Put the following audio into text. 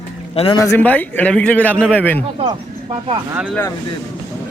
তাই না নাজিম ভাই? এটা বিক্রি করে আপনি পাইবেন।